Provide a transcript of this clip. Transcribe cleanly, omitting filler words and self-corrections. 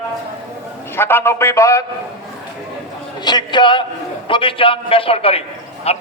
97 ভাগ শিক্ষা প্রতিষ্ঠান বেসরকারি। আর